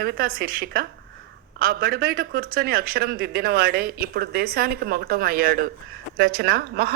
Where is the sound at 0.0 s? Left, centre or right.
Right.